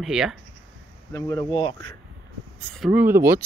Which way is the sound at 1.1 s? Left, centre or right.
Centre.